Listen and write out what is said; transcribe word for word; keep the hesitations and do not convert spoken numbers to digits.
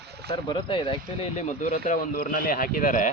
Sir, ಬರುತ್ತೆ ಇದು. Actually ಇಲ್ಲಿ ಮದ್ದೂರ್ ಹತ್ರ ಒಂದು ಊರಿನಲ್ಲಿ ಹಾಕಿದ್ದಾರೆ.